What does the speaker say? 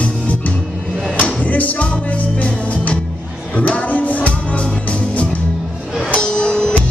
It's always been right in front of me.